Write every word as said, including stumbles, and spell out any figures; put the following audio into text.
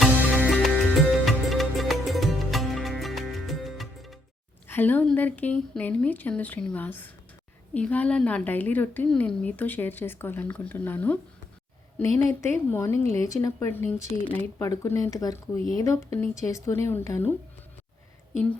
Hello అందరికీ, నేను మీ చందు శ్రీనివాస్. ఇవాళ నా డైలీ రొటీన్ నేను మీతో షేర్ చేసుకోవాలనుకుంటున్నాను. నేనైతే మార్నింగ్ లేచినప్పటి నుంచి నైట్ పడుకునేంత వరకు ఏదో పని చేస్తూనే ఉంటాను. ఇంటి.